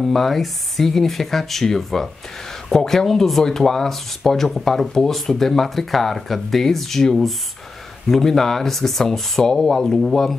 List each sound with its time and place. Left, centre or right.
0.0 s speech: centre